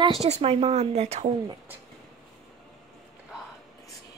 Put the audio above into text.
That's just my mom, the atonement. Excuse.